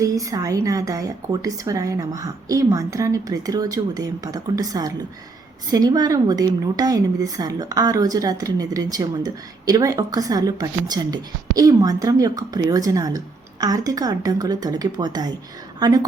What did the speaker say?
శ్రీ సాయినాథాయ కోటీశ్వరాయ నమః. ఈ మంత్రాన్ని ప్రతిరోజు ఉదయం 11 సార్లు, శనివారం ఉదయం 108 సార్లు, ఆ రోజు రాత్రి నిద్రించే ముందు 21 సార్లు పఠించండి. ఈ మంత్రం యొక్క ప్రయోజనాలు: ఆర్థిక అడ్డంకులు తొలగిపోతాయి.